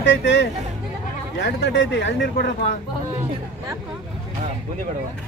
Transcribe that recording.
ಐತಿ, ಎರಡು ತಟ್ಟೆ ಐತಿ, ಎಳ್ನೀರು ಕೊಡ್ರಪ್ಪ.